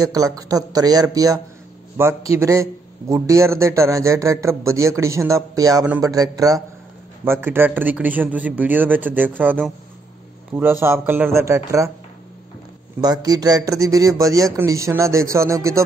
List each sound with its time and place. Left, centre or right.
0.0 s speech: centre
13.0 s speech: centre